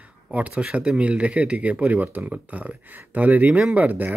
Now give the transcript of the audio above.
অর্থের সাথে মিল রেখে এটিকে পরিবর্তন করতে হবে। তাহলে রিমেম্বার that.